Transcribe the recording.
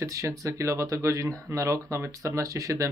tysięcy kWh na rok, nawet 14